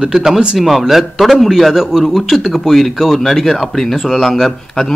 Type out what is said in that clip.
தமிழ் சினிமாவில் தொட முடியாத ஒரு உச்சத்துக்கு போயிருக்க ஒரு நடிகர் அப்படின்னு சொல்லலாங்க. அது.